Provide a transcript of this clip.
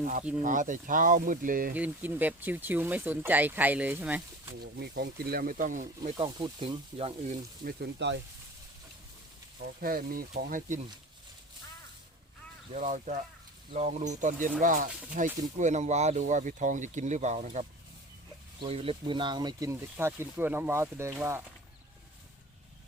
อาบ กิน หาแต่เช้ามืดเลย ยืนกินแบบชิวๆไม่สนใจใครเลยใช่ไหม โอ้มีของกินแล้วไม่ต้องพูดถึงอย่างอื่นไม่สนใจ ขอแค่มีของให้กิน เดี๋ยวเราจะลองดูตอนเย็นว่าให้กินกล้วยน้ำว้าดูว่าพี่ทองจะกินหรือเปล่านะครับ กล้วยเล็บมือนางไม่กินแต่ถ้ากินกล้วยน้ำว้าแสดงว่า